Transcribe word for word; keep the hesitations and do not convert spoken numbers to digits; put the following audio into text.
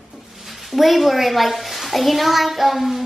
Way blurry, like, like you know, like um.